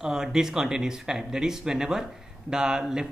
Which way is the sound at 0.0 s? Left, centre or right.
Centre.